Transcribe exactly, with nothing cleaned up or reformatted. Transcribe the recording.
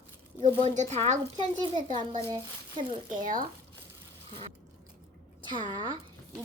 이거 먼저 다 하고 편집해서 한번 해- 해볼게요. 자, 자.